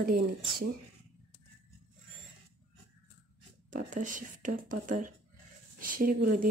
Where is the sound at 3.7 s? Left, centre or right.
Right.